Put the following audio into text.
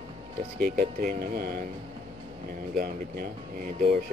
Tapos kay Catherine naman, ayan ang gamit niya, yung Dorser.